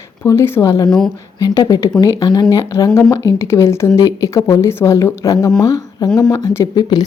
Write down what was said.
Police వాళ్ళను వెంట పెట్టుకుని అనన్య రంగమ్మ ఇంటికి వెళ్తుంది. ఇక పోలీసు వాళ్ళు రంగమ్మ రంగమ్మ అని చెప్పి పిలుస్తారు.